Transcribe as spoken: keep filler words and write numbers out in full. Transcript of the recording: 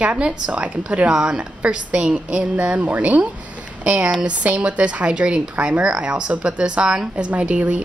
Cabinet so I can put it on first thing in the morning. And same with this hydrating primer. I also put this on as my daily.